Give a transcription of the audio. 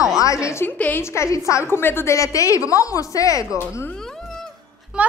A gente entende que a gente sabe que o medo dele é terrível, mas um morcego? Uma